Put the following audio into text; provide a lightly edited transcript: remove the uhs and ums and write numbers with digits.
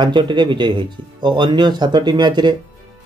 5ଟିରେ ବିଜୟୀ ହୋଇଛି ଓ ଅନ୍ୟ 7ଟି ମ୍ୟାଚ୍ରେ।